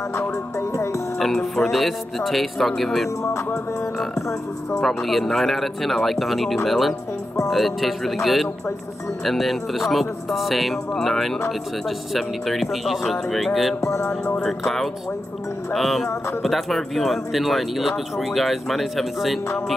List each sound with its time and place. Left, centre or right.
0.6 s music: left
1.2 s speech: centre
4.7 s speech: centre
13.7 s music: left
14.2 s speech: centre
14.6 s speech: centre